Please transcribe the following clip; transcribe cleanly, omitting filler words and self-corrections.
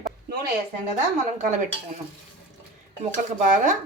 నూనె వేసాం కదా, మనం కలబెట్టుకున్నాం. ముక్కలకు బాగా.